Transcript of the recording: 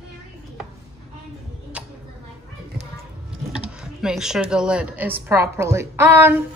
Make sure the lid is properly on.